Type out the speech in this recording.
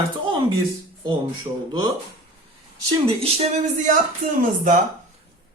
Artı 11 olmuş oldu. Şimdi işlemimizi yaptığımızda